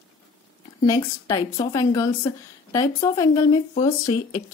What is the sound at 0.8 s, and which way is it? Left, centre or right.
A woman's voice, centre.